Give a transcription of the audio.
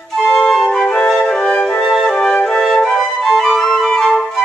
(no speech)